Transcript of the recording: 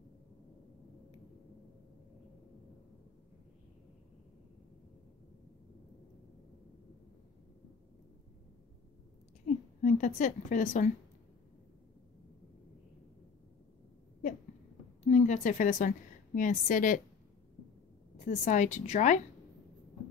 Okay, I think that's it for this one. Yep, I think that's it for this one. I'm going to sit it to the side to dry.